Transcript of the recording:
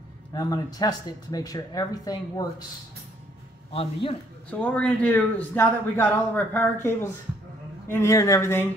And I'm going to test it to make sure everything works on the unit. So what we're going to do is, now that we got all of our power cables in here and everything,